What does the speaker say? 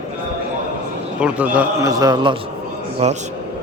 Burada da mezarlar var.